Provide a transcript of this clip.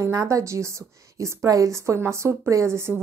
Nem nada disso. Isso para eles foi uma surpresa, esse.